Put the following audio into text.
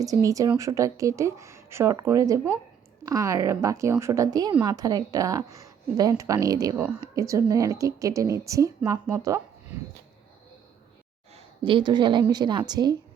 যে নিচের অংশটা কেটে শর্ট করে দেব, আর বাকি অংশটা দিয়ে মাথার একটা ব্যান্ড বানিয়ে দেব। এর জন্যই আর কি কেটে নিচ্ছি মাপ মতো, যেহেতু সেলাই মেশিন আছেই।